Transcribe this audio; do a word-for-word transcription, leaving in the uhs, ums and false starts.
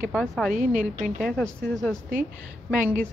के पास सारी nail paint है, सस्ती से सस्ती, महंगी से।